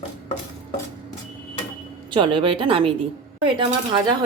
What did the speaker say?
চলো এবার এটা নামিয়ে দিই। এটা আমার ভাজা।